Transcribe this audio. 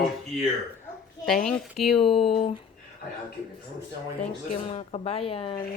Here. Thank you. I have given it I don't understand why you won't listen. Thank you, mga kabayan.